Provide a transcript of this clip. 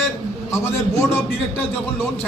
আমাদের board of director যখন loan.